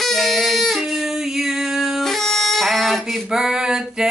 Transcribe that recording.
To you. Happy birthday.